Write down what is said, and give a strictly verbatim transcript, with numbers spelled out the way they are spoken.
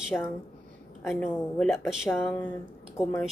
Siyang ano, wala pa siyang commercial.